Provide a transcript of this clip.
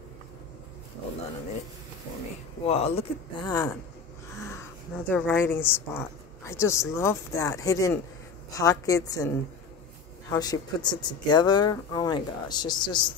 Hold on a minute for me. Wow, look at that. Another writing spot. I just love that hidden pockets and how she puts it together. Oh my gosh, it's just